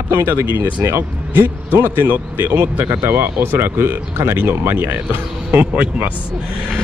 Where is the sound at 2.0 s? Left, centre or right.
Right.